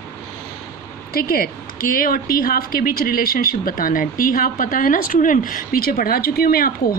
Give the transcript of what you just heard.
ठीक है, के और टी हाफ के बीच रिलेशनशिप बताना है। टी हाफ पता है ना स्टूडेंट, पीछे पढ़ा चुकी हूँ मैं आपको।